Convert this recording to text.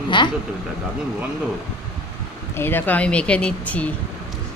হ্যাঁ? গন্ধ তো এটা দারুণ গন্ধ। এই দেখো আমি মেখে নিচ্ছি।